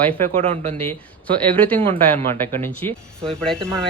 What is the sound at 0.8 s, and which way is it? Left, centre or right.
Speech, centre.